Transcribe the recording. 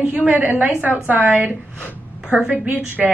Humid and nice outside. Perfect beach day.